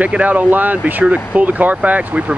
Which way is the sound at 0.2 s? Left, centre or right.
Right.